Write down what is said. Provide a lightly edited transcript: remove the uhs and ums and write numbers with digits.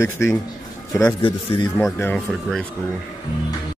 60. So that's good to see these marked down for the grade school.